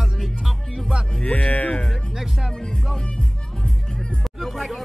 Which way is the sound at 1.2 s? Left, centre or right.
Left.